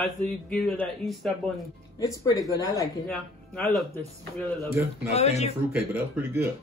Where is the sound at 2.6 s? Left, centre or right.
Centre.